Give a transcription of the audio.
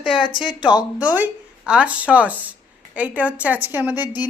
আছে টক দই আর সস। এইটা হচ্ছে আজকে আমাদের ডিনার।